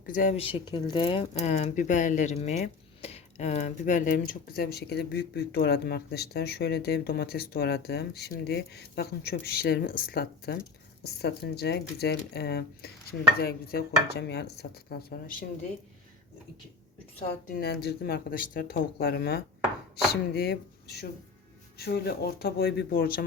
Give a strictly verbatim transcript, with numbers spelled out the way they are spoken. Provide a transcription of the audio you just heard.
Güzel bir şekilde e, biberlerimi e, biberlerimi çok güzel bir şekilde büyük büyük doğradım arkadaşlar. Şöyle de domates doğradım. Şimdi bakın çöp şişlerimi ıslattım. Islatınca güzel, e, şimdi güzel güzel koyacağım yani ıslattıktan sonra. Şimdi iki üç saat dinlendirdim arkadaşlar tavuklarımı. Şimdi şu şöyle orta boy bir borcam.